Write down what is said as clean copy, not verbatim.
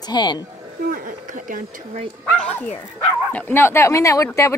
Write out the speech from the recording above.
10. I want it cut down to right here. No, no, that I mean that would.